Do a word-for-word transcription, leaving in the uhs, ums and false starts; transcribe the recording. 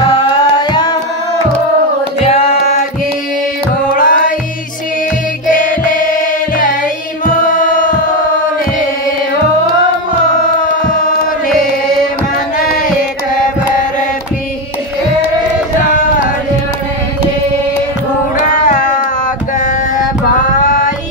आया हो जागी भोला इसी के ले लाई मोले ओ मोले मन एक बर पीर जाने दे। उड़ा के भाई।